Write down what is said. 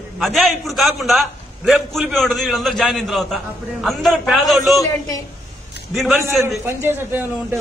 అదే ఇప్పుడు కాకుండా రేపు కూలిపోయి ఉంటది. వీళ్ళందరూ జాయిన్ అయిన తర్వాత అందరూ పేదోళ్ళు. దీని పరిస్థితి ఏంది? పనిచేసే టైంలో ఉంటే.